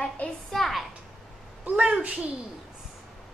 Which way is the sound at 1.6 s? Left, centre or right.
Right.